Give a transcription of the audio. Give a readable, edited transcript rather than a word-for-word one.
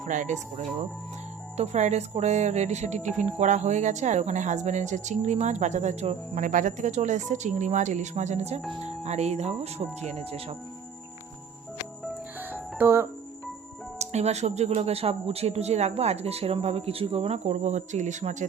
Fried rice করে দেবো। তো ফ্রায়েড রাইস করে রেডি সেডি টিফিন করা হয়ে গেছে। আর ওখানে হাজব্যান্ড এনেছে চিংড়ি মাছ, বাজার থেকে চলে এসেছে, চিংড়ি মাছ, ইলিশ মাছ এনেছে, আর এই ধরো সবজি এনেছে সব। তো এবার সবজিগুলোকে সব গুছিয়ে টুছিয়ে রাখবো। আজকে সেরমভাবে কিছুই করবো না, করবো হচ্ছে ইলিশ মাছের।